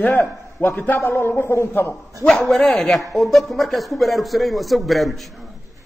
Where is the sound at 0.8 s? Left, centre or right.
Left.